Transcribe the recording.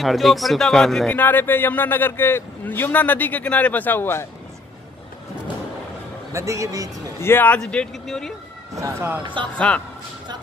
हार्दिक शुभकामनाएं। किनारे पे यमुना नदी के किनारे बसा हुआ है, नदी के बीच में। ये आज डेट कितनी हो रही है? हाँ।